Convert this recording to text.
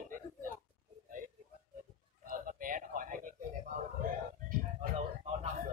Đấy. Con bé nó hỏi anh cái cây này bao lâu, bao năm rồi.